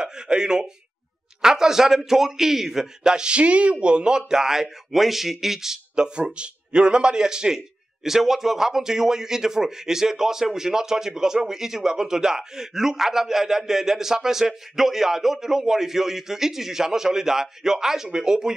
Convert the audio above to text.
After the serpent told Eve that she will not die when she eats the fruit. You remember the exchange? He said, what will happen to you when you eat the fruit? He said, God said we should not touch it because when we eat it, we are going to die. Look, Adam, then the serpent said, don't worry. If you eat it, you shall not surely die. Your eyes will be open.